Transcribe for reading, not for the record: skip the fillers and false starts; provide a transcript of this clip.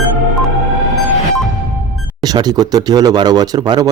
সঠিক উত্তরটি হলো 12 বছর। 12।